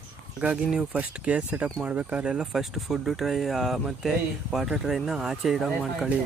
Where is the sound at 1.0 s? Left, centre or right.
Right.